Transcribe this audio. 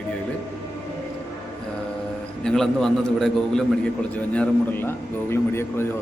വീഡിയോയിൽ. ഞങ്ങളന്ന് വന്നത് ഇവിടെ Gokulam medical college, വെഞ്ഞാറമ്മൂടുള്ള Gokulam medical college.